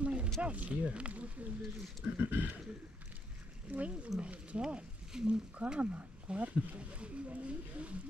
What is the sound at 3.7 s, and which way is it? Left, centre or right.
Speech, right.